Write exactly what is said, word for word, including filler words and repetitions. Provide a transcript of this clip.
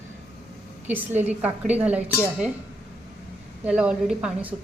किसलेली काकडी घालायची आहे. याला ऑलरेडी पाणी सुट.